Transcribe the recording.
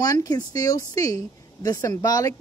One can still see the symbolic